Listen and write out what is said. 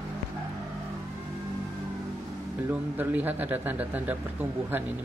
Belum terlihat ada tanda-tanda pertumbuhan ini.